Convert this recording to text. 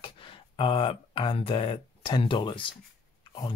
And they're $10 on